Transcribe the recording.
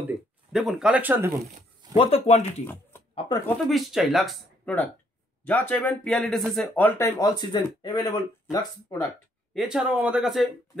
দেখুন কালেকশন, দেখুন কত কোয়ান্টিটি, আপনার কত পিস চাই লাক্স প্রোডাক্ট যা চাইবেন Piyali ড্রেসেসে all time all season available Lux product. এছাড়াও আমাদের কাছে।